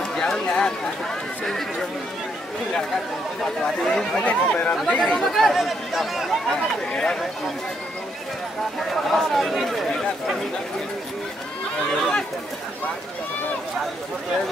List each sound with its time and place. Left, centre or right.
0.1 s a sound: centre
1.4 s speech: centre
3.8 s speech: centre
4.2 s speech: left
5.3 s speech: centre
6.5 s speech: centre
8.7 s speech: centre
11.9 s speech: centre